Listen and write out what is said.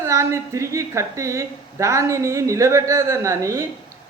దాన్ని తిరిగి కట్టి దానిని నిలబెట్టేదనని.